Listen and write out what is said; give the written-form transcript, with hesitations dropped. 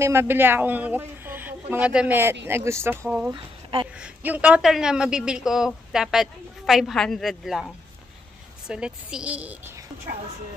May mabili akong mga damit na gusto ko. At yung total na mabibili ko, dapat 500 lang. So, let's see.